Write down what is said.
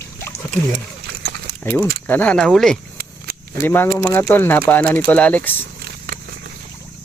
Sa yan. Ayun, sana nahuli. Alimango mga tol, napaana ni Tol Alex.